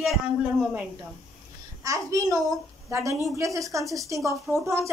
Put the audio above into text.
Angular momentum. As we know that the nucleus is consisting of protons.